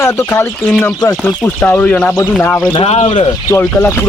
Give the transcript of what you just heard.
આ તો ખાલી એમનામ પ્રશ્નો જ પૂછતા આવડે અને આ બધું ના આવડે. ના આવડે. 24 કલાક.